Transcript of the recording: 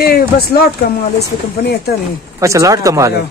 ये बस लॉट का माल है, इसमें कंपनी आता नहीं। अच्छा, लाट का माल है।